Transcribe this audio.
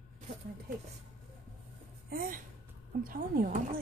Put my tapes. Eh, I'm telling you, I'm like.